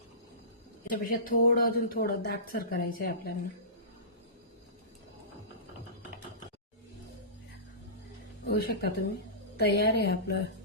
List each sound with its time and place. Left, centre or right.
0.9 s speech: left
8.4 s speech: left